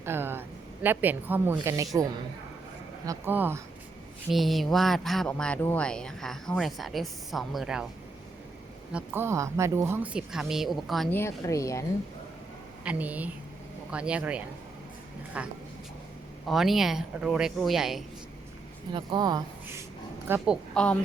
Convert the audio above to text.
แลกเปลี่ยนข้อมูลกันในกลุ่ม แล้วก็ มีวาดภาพออกมาด้วยนะคะ ห้องเรียนสะอาดด้วยสองมือเรา แล้วก็มาดูห้อง10ค่ะ มีอุปกรณ์แยกเหรียญ อันนี้อุปกรณ์แยกเหรียญ นะคะ อ๋อ นี่ไง รูเล็กรูใหญ่ แล้วก็ กระปุกออม